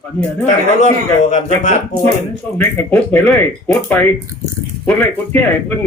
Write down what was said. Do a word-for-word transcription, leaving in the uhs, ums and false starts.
ตั้งมาร่วมตัวกันสัมภาษณ์ปู ต้องได้ก็กดไปเลย กดไป กดไลค์กดแชร์ให้เพิ่น